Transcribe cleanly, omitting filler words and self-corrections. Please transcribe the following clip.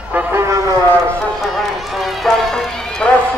Continuano a susseguirsi i campi.